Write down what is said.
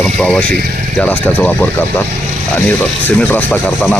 प्रवासी या रस्त्याचा वापर करतात आणि सिमेंट रस्ता करताना.